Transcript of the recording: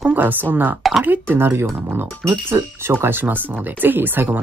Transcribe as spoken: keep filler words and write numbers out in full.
今回はそんなあれってなるようなものむっつ紹介しますので、ぜひ最後まで。